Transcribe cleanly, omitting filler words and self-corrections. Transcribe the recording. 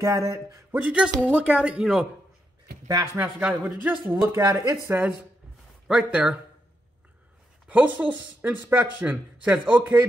At it? Would you just look at it? You know, Bassmaster guy, would you just look at it? It says right there, postal inspection says okay.